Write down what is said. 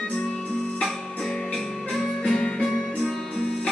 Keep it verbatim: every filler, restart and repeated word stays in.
(no speech)